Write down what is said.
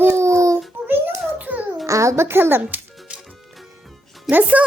Bu. Bu benim motorum. Al bakalım. Nasıl?